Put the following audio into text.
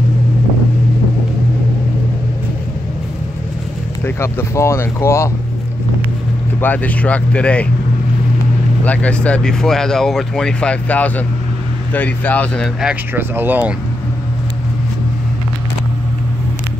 Pick up the phone and call to buy this truck today. Like I said before, it has over 25,000, 30,000 in extras alone.